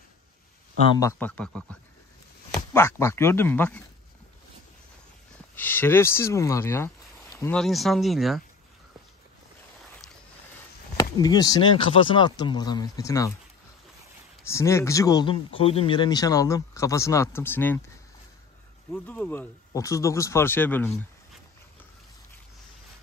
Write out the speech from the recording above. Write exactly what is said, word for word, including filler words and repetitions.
Aha bak bak bak bak bak. Bak bak gördün mü bak. Şerefsiz bunlar ya. Bunlar insan değil ya. Bir gün sineğin kafasına attım burada Metin abi. Sineğe gıcık oldum. Koydum yere, nişan aldım. Kafasına attım. Sineğin Vurdu mu bari? otuz dokuz parçaya bölündü.